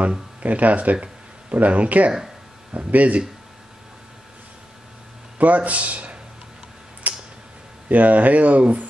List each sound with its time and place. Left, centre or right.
0.4 s speech: right
5.4 s speech: right
7.0 s tick-tock: right
7.9 s speech: right